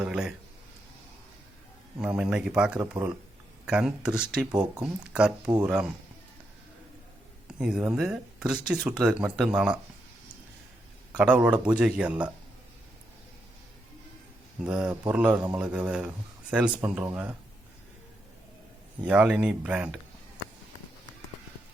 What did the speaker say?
நண்பர்களே, நாம் இன்னைக்கு பார்க்குற பொருள் கண் திருஷ்டி போக்கும் கற்பூரம். இது திருஷ்டி சுற்றுறதுக்கு மட்டும்தானா, கடவுளோட பூஜைக்கு அல்ல. இந்த பொருளை நம்மளுக்கு சேல்ஸ் பண்ணுறவங்க யாழினி பிராண்ட்.